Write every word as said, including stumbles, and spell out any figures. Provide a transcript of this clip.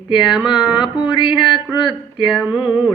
మాపురిహ కృత్యమూఢ.